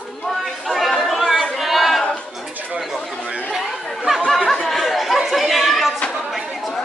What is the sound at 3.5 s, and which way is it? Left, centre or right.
Chatter, centre.